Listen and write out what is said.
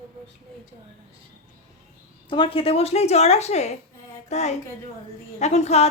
তোমার খেতে বসলেই জ্বর আসে? তাই এখন খাওয়া।